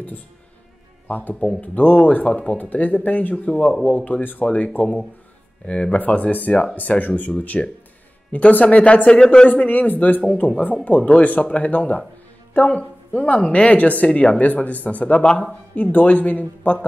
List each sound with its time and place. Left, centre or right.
1.0 s speech: left
2.6 s speech: left
5.7 s speech: left
9.5 s speech: left
14.4 s speech: left